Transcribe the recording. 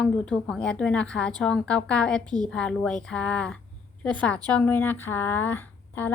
อง YouTube ของแอดด้วยนะคะ ช่อง 99 SP พารวยค่ะ ช่วยฝากช่องด้วยนะคะ ถ้า